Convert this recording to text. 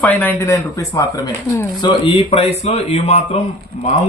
₹599 మాత్రమే. సో ఈ ప్రైస్ లో ఇవి మాత్రం మామూలు.